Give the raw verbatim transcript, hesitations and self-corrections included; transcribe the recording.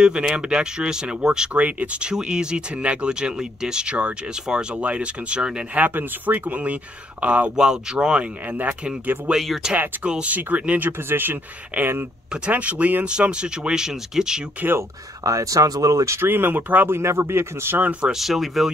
And ambidextrous, and it works great. It's too easy to negligently discharge as far as a light is concerned, and happens frequently uh, while drawing, and that can give away your tactical secret ninja position and potentially in some situations get you killed. Uh, it sounds a little extreme and would probably never be a concern for a silly